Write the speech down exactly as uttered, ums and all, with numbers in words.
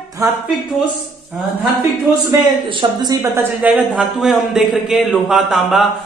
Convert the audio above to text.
धात्विक ठोस, धात्विक ठोस में शब्द से ही पता चल जाएगा, धातु है हम देख रखे हैं, लोहा, तांबा।